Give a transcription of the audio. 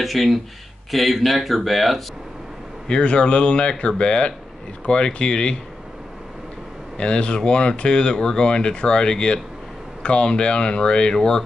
Catching cave nectar bats. Here's our little nectar bat. He's quite a cutie. And this is one of two that we're going to try to get calmed down and ready to work.